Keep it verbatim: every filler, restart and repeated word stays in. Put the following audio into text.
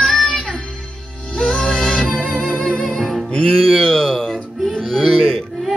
Yeah. Lit.